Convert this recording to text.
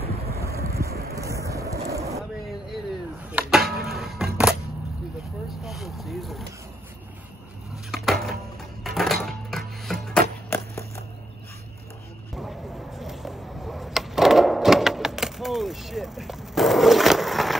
I mean, it is pretty. Dude, the first couple of seasons. Holy shit.